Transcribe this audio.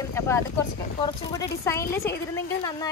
അപ്പോൾ അത് കുറച്ചും കൂടി ഡിസൈനിൽ ചെയ്തിരുന്നെങ്കിൽ നന്നായി.